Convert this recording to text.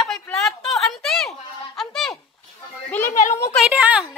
Pay plato, ante. Ante. Bili na lumukay diha.